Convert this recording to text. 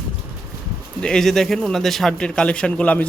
এই যে দেখেন ওনাদের শার্টের কালেকশানগুলো আমি।